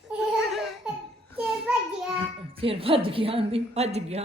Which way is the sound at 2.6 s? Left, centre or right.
Centre.